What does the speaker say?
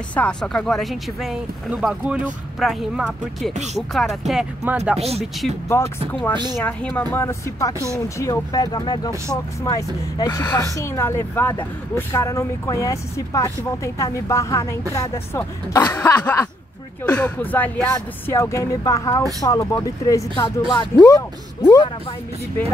Só que agora a gente vem no bagulho pra rimar, porque o cara até manda um beatbox com a minha rima, mano. Se pá que um dia eu pego a Megan Fox, mas é tipo assim na levada. Os caras não me conhecem, se pá que vão tentar me barrar na entrada, só porque eu tô com os aliados. Se alguém me barrar, eu falo, Bob 13 tá do lado. Então os caras vai me liberar.